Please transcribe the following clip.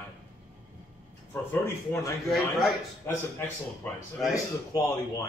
For $34.99, Great price. That's an excellent price. I mean, this is a quality wine.